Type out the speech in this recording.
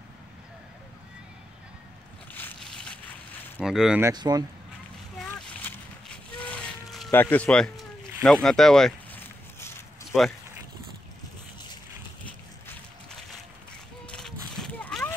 Want to go to the next one? Yeah. Back this way. Nope, not that way. This way.